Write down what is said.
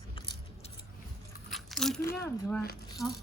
อุ้ย คืองามแต่ว่า เอ้า